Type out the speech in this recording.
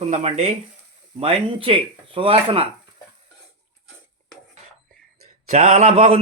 ఉందామండి. మంచి సువాసన, చాలా బాగుంది.